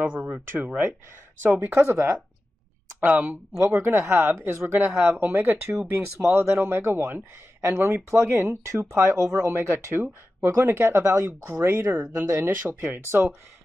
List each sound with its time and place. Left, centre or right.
0.0 s speech: right
3.0 s speech: right
3.5 s speech: right
4.1 s speech: right
7.0 s speech: right
7.6 s speech: right
11.0 s speech: right